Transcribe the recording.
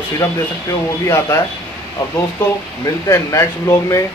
Syrup दे सकते हो, वो भी आता है। अब दोस्तों मिलते हैं नेक्स्ट ब्लॉग में।